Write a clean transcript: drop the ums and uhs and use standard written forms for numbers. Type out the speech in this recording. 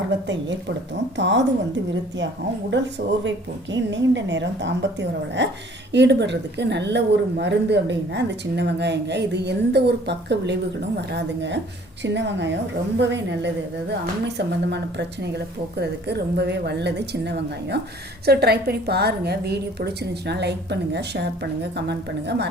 ஆர்வத்தை ஏற்படுத்தும், தாது வந்து விருத்தியாகும், உடல் சோர்வை போக்கி நீண்ட நேரம் தாம்பத்திய உறவில் ஈடுபடுறதுக்கு நல்ல ஒரு மருந்து அப்படின்னா இந்த சின்ன வெங்காயங்க. இது எந்த ஒரு பக்க விளைவுகளும் வராதுங்க. சின்ன வெங்காயம் ரொம்பவே நல்லது. அதாவது ஆண்மை சம்பந்தமான பிரச்சனைகளை போக்குறதுக்கு ரொம்பவே வல்லது சின்ன வெங்காயம். ஸோ ட்ரை பண்ணி பாருங்கள். வீடியோ பிடிச்சிருந்துச்சுன்னா லைக் பண்ணுங்கள், ஷேர் பண்ணுங்கள், கமெண்ட் பண்ணுங்கள்.